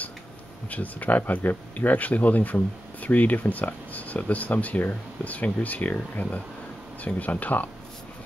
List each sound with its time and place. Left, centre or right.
0.7 s speech: left